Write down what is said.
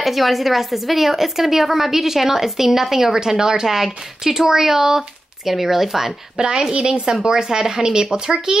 If you want to see the rest of this video, it's going to be over my beauty channel. It's the nothing over $10 tag tutorial. It's going to be really fun. But I am eating some Boar's Head Honey Maple Turkey.